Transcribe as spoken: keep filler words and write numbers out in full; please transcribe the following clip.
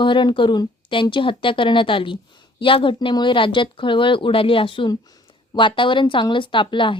अपहरण करून त्यांची हत्या करण्यात आली. या घटनेमुळे राज्यात खळबळ उडाली असून वातावरण चांगलंच तापलं आहे.